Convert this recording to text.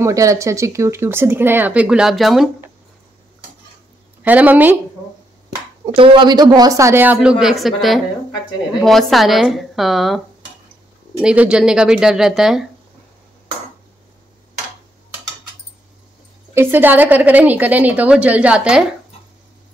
मोटे और अच्छे अच्छे क्यूट क्यूट से दिख रहे हैं यहाँ पे गुलाब जामुन, है ना मम्मी? तो अभी तो बहुत सारे हैं, आप लोग देख सकते हैं, बहुत सारे हैं। हाँ, नहीं तो जलने का भी डर रहता है। इससे ज़्यादा कर करे नहीं करें, नहीं तो वो जल जाते हैं।